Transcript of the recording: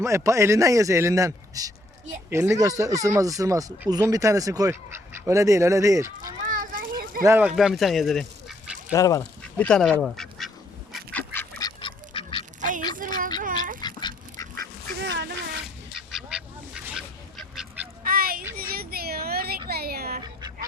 Elinden yese elinden. Şş, elini göster, ısırmaz ısırmaz. Uzun bir tanesini koy. Öyle değil, öyle değil. Ama ağzından yesin. Ver bak, ben bir tane yedireyim. Ver bana. Bir tane ver bana. Ay, ısırmaz mı? Isırmaz mı? Ay, sizi çok seviyorum ördekler ya.